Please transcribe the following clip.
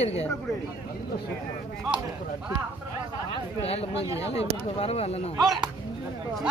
இருக்கு? ஏழை போய் ஏழை இப்போ பரவாயில்லண்ணா.